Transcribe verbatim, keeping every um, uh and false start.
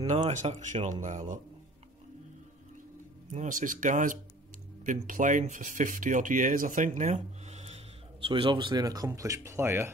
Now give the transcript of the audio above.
Nice action on there, look. Nice, this guy's been playing for fifty odd years, I think, now. So he's obviously an accomplished player.